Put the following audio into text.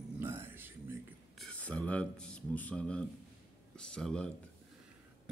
Nice. You make it salad, small salad, salad.